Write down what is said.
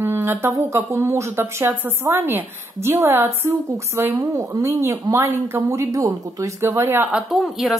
того, как он может общаться с вами, делая отсылку к своему ныне маленькому ребенку, то есть говоря о том и